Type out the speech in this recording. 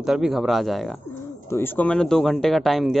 भी घबरा जाएगा। तो इसको मैंने 2 घंटे का टाइम दिया।